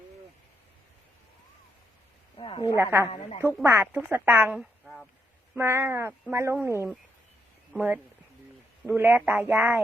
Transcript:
นี่แหละค่ะ ทุกบาททุกสตางค์ ครับ มาลงนี่เมิดดูแลตายาย